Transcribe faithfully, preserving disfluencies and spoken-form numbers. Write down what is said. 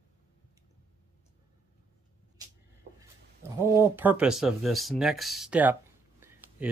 The whole purpose of this next step